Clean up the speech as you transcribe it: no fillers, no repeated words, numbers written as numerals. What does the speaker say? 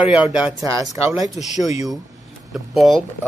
Carry out that task, I would like to show you the bulb.